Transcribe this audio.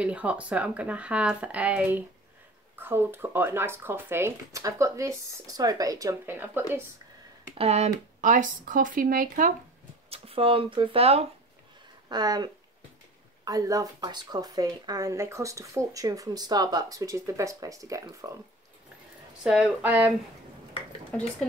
Really hot, so I'm gonna have a cold or a nice coffee. I've got this, sorry about it jumping, I've got this iced coffee maker from Breville. I love iced coffee, and they cost a fortune from Starbucks, which is the best place to get them from. So I'm just going